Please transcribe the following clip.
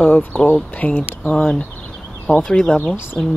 Of gold paint on all three levels, and